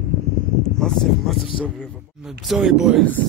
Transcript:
Massive, massive sorry, I'm sorry, boys.